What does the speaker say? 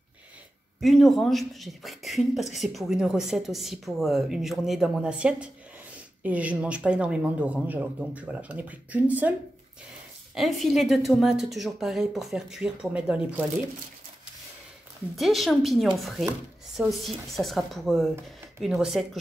Une orange, j'ai pris qu'une parce que c'est pour une recette aussi, pour une journée dans mon assiette. Et je ne mange pas énormément d'orange, alors donc voilà, j'en ai pris qu'une seule. Un filet de tomates, toujours pareil, pour faire cuire, pour mettre dans les poêlées. Des champignons frais, ça aussi, ça sera pour une recette que